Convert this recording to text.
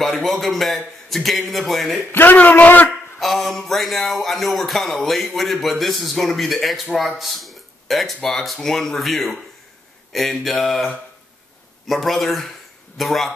Everybody, welcome back to Gaming the Planet. Gaming the Planet! Right now, I know we're kind of late with it, but this is going to be the Xbox One review. And my brother, The Rock.